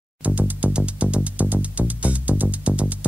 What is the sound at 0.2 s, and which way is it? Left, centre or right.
Music, right.